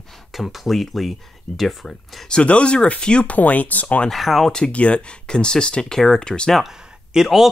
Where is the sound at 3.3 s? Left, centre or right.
Left.